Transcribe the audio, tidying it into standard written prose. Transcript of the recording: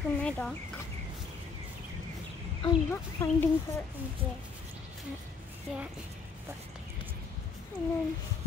For my dog. I'm not finding her in here yet, but and then.